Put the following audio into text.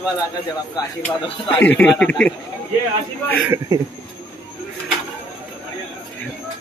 आकर जब आपका आशीर्वाद होगा तो आशीर्वाद। ये आशीर्वाद।